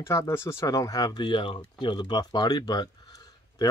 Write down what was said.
Top Mephisto. I don't have the you know, the buff body, but they